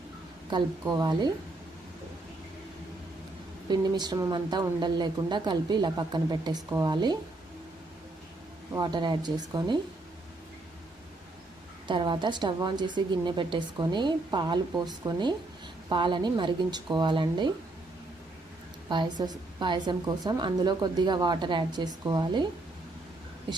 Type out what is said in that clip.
కలుపుకోవాలి. పిండి మిశ్రమం అంతా ఉండలు లేకుండా కలిపి ఇలా పక్కన పెట్టేసుకోవాలి. వాటర్ యాడ్ చేసుకొని తర్వాత స్టవ్ ఆన్ చేసి గిన్నె పెట్టేసుకొని పాలు పోసుకొని పాలని మరిగించుకోవాలండి పాయసం కోసం. అందులో కొద్దిగా వాటర్ యాడ్ చేసుకోవాలి.